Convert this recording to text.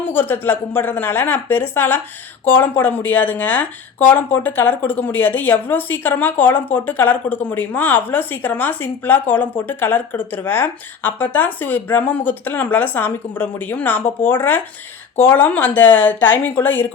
முகூர்த்தத்தில் கும்பிடுறதுனால நான் பெருசாலாம் கோலம் போட முடியாதுங்க. கோலம் போட்டு கலர் கொடுக்க முடியாது. எவ்வளோ சீக்கிரமாக கோலம் போட்டு கலர் கொடுக்க முடியுமோ அவ்வளோ சீக்கிரமாக சிம்பிளாக கோலம் போட்டு கலர் கொடுத்துருவேன். அப்போ தான் பிரம்ம முகூர்த்தத்தில் நம்மளால் சாமி கும்பிட முடியும். நாம் போடுற கோலம் அந்த டைமிங்குள்ளே.